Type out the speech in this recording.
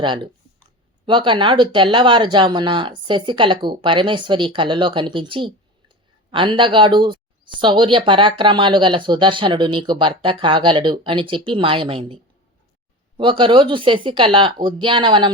ఒకనాడు తెల్లవారుజామున శశికళకు పరమేశ్వరి కలలో కనిపించి, అందగాడు శౌర్య పరాక్రమాలు గల సుదర్శనుడు నీకు భర్త కాగలడు అని చెప్పి మాయమైంది. ఒకరోజు శశికళ ఉద్యానవనం.